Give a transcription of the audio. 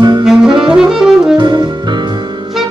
(no speech)